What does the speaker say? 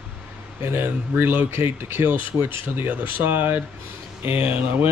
And then relocate the kill switch to the other side. And I went